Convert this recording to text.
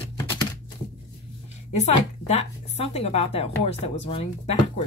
It's like that, something about that horse that was running backwards.